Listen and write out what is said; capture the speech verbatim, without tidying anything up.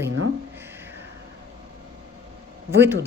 Ви тут.